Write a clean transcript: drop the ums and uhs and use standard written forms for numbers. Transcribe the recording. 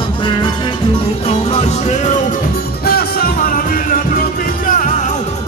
Terra que o vulcão nasceu, essa maravilha tropical.